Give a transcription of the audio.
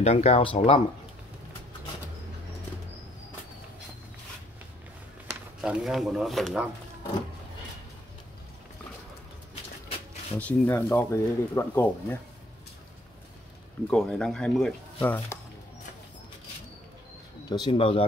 Đang cao 65 ạ. Tán ngang của nó 75. Nó xin đo cái đoạn cổ này nhé. Đoạn cổ này đang 20. Rồi. Cháu xin báo giá.